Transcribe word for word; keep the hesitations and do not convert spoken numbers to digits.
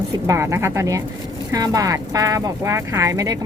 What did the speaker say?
สิบบาทนะคะ ตอนนี้ห้าบาทป้าบอกว่าขายไม่ได้